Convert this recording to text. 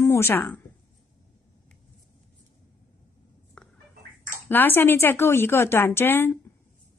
木上，然后下面再钩一个短针。